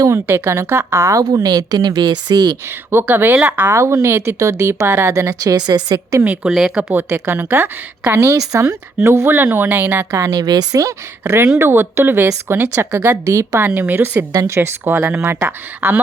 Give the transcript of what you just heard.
ఉంటే కనుక ఆవు నేతిని వేసి, ఒకవేళ ఆవు నేతితో దీపారాధన చేసే శక్తి మీకు లేకపోతే కనుక కనీసం నువ్వుల నూనె అయినా కానీ వేసి 2 ఒత్తులు వేసుకొని చక్కగా దీపాన్ని మీరు సిద్ధం చేసుకోవాలన్నమాట.